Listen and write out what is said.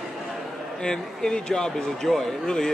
And any job is a joy, it really